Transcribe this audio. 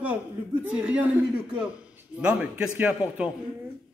Le but, c'est réanimer le cœur. Non, mais qu'est-ce qui est important?